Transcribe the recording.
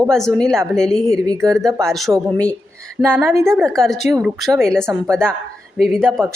बाजूनी लाभलेली हिरवीगर्द पार्श्वभूमी, नानाविध प्रकारची वृक्षवेलसंपदा, विविध.